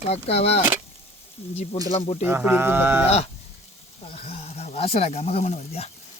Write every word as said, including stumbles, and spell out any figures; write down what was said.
பக்காவா இஞ்சி பூண்டெல்லாம் போட்டு எப்படி இருக்குன்னு பார்த்தியா? ஆஹா, ஆஹா, வாசனை கமகமன்னு வருதியா.